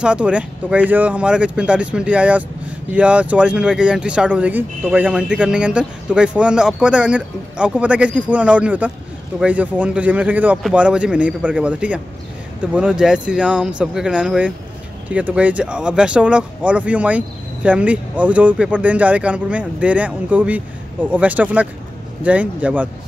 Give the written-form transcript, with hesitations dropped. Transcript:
7 हो रहे हैं। तो गाइस हमारा कुछ 45 मिनट या 44 मिनट बाद एंट्री स्टार्ट हो जाएगी। तो गाइस हम एंट्री करने के अंदर, तो गाइस फ़ोन अंदर आपको पता है कि फ़ोन अलाउड नहीं होता। तो गाइस जो फ़ोन तो जेब में रखेंगे तो आपको 12 बजे मिलेंगे पेपर के बाद, ठीक है। तो बोलो जय श्री राम, सबके कल्याण हुए, ठीक है। तो guys best of luck all of you my family, और जो पेपर देने जा रहे हैं कानपुर में दे रहे हैं उनको भी best of luck. जय हिंद, जय भारत।